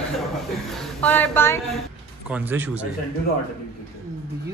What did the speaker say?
Alright, bye. कौन से shoes है?